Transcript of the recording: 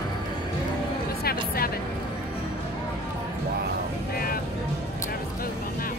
Just have a 7. Wow. Yeah, got us both on that.